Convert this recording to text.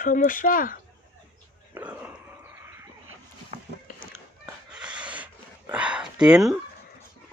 সমস্যা? 3।